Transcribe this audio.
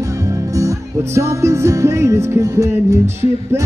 What softens the pain is companionship.